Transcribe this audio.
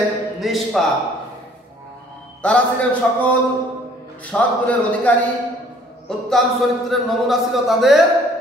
নিষ্পাপ। তারা ছিলেন সকল সদ্গুণের অধিকারী, উত্তম চরিত্রের নমুনা ছিল তাদের।